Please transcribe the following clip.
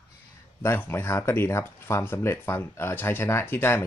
ได้6ไม้เท้าก็ดีนะครับ ความสำเร็จความชัยชนะที่ได้มา